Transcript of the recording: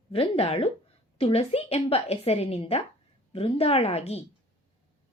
ವೃಂದಾಳು ತುಳಸಿ ಎಂಬ ಹೆಸರಿನಿಂದ ವೃಂದಾಳಾಗಿ.